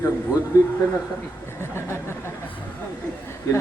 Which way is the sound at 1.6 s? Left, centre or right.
Left.